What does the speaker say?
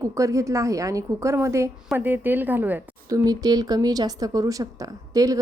Cooker घेतला आहे आणि कुकरमध्ये तेल घालूयात. तुम्ही तेल कमी जास्त करू शकता. तेल.